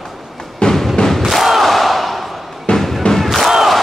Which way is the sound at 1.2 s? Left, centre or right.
Centre.